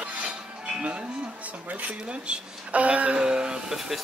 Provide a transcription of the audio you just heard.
Madam, some bread for your lunch? We have a puff pastry.